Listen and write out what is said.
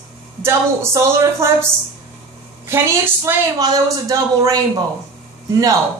Double solar eclipse? Can he explain why there was a double rainbow? No.